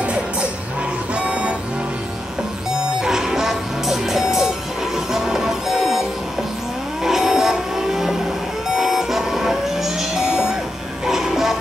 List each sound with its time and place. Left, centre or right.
0.0 s music: right
3.0 s music: centre
7.1 s a sound: centre
8.7 s vehicle: centre
10.1 s music: centre